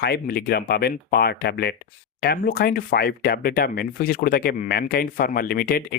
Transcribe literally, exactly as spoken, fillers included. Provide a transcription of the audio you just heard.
Five milligram পাবেন পার tablet. অ্যামলোকাইন্ড five ট্যাবলেটটা manufacture করে থাকে mankind Pharma limited.